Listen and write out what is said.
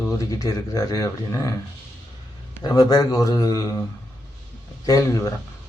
ஊதிக்கிட்டு இருக்கிறாரு அப்படின்னு ரொம்ப பேருக்கு ஒரு கேள்வி வரும்.